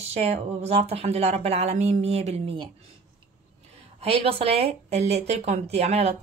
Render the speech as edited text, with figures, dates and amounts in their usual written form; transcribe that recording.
وظابطه الحمد لله رب العالمين 100%. هي البصله اللي قلت لكم بدي اعملها.